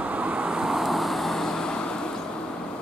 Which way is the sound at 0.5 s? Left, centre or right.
Centre.